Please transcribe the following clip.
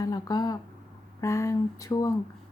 เราก็ ร่างช่วง